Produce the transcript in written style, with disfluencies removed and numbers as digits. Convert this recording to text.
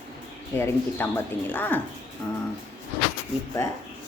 இறங்கிட்டான் பார்த்தீங்களா? இப்போ.